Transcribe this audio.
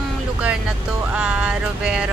Lugar na to, Rovero.